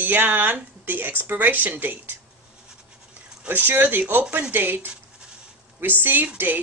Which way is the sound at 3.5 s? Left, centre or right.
Right.